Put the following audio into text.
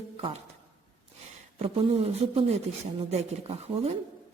Карт. Пропоную зупинитися на декілька хвилин.